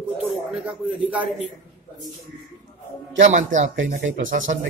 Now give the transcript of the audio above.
को तो रोकने का कोई अधिकार ही नहीं। क्या मानते हैं आप, कहीं ना कहीं प्रशासन ने?